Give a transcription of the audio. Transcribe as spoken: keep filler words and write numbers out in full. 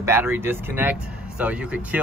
Battery disconnect, so you could kill.